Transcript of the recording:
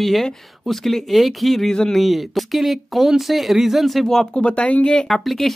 है उसके लिए एक ही रीजन नहीं है। तो इसके लिए कौन से रीजन है वो आपको बताएंगे। एप्लीकेशन।